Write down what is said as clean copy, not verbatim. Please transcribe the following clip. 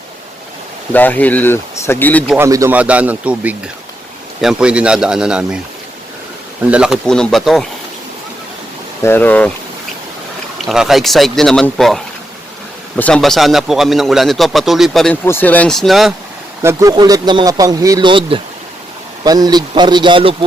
Dahil sa gilid po kami dumadaan ng tubig. Yan po yung dinadaanan namin. Ang lalaki po ng bato. Pero nakaka-excite din naman po. Basang-basa na po kami ng ulan. Ito, patuloy pa rin po si Renz na nagkukulek ng mga panghilod, panligparigalo po.